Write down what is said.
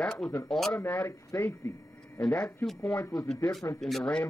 That was an automatic safety, and that 2 points was the difference in the Rams.